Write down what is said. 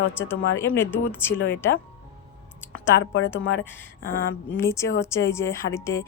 হচ্ছে তোমার এমনি দুধ ছিল এটা। তারপরে তোমার নিচে হচ্ছে এই যে হাঁড়িতে।